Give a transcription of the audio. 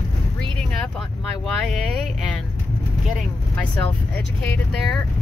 Reading up on my YA and getting myself educated there.